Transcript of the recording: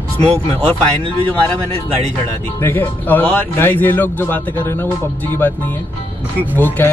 Smoke में, और final भी जो मारा मैंने गाड़ी चढ़ा दी। देखिए और गाइस ये लोग जो बातें कर रहे हैं ना वो पबजी की बात नहीं है, वो क्या।